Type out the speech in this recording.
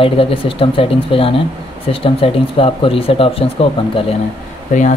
Slide करके system settings पे जाना है। सिस्टम सेटिंग्स पे आपको रीसेट ऑप्शंस को ओपन कर लेना है। फिर यहाँ।